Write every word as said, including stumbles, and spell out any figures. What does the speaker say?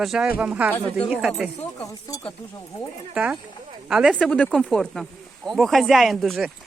Бажаю вам гарно Кажуть, дорога доїхати. Висока, висока, дуже вгору. Так? Але все буде комфортно, бо хазяїн дуже.